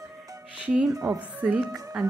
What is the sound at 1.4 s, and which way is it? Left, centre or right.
Speech, centre.